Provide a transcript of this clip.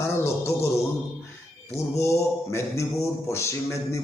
আপনারা লক্ষ্য করুন, পূর্ব মেদিনীপুর, পশ্চিম মেদিনীপুর।